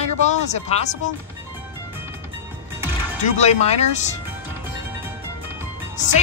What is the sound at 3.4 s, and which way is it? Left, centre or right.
Speech, left.